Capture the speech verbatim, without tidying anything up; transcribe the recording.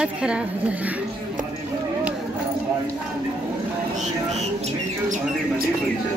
खराब हो जा रहा।